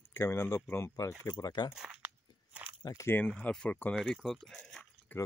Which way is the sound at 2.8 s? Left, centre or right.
Left.